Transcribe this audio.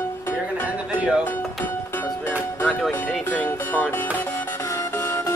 We are going to end the video because we're not doing anything fun.